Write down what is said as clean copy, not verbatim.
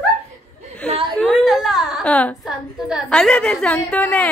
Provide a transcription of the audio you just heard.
ಅದೇ ಅದೇ ಸಂತೂನೇ.